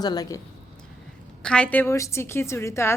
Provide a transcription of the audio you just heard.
লাগে। খাইতে বসছি খিচুড়ি। তো।